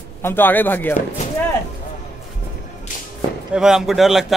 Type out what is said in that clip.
हम तो आगे भाग गया भाई। ए भाई हमको डर लगता।